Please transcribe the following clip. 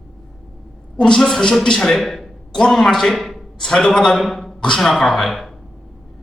1966 সালে কোন মাসে 6 দফা দাবি ঘোষণা করা হয়?